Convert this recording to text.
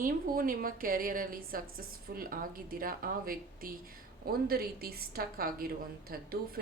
ನೀವು ನಿಮ್ಮ ಕ್ಯಾರಿಯರಲ್ಲಿ ಸಕ್ಸಸ್ಫುಲ್ ಆಗಿದ್ದೀರಾ, ಆ ವ್ಯಕ್ತಿ ಒಂದು ರೀತಿ ಸ್ಟಕ್ ಆಗಿರುವಂಥದ್ದು.